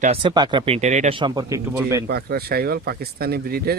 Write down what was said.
আছে পাকড়া প্রিন্টের, এটা সম্পর্কে একটু বলবেন। পাকড়া শাহিওয়াল পাকিস্তানি ব্রিডের।